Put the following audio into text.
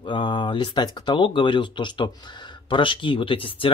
листать каталог, говорил то, что порошки вот эти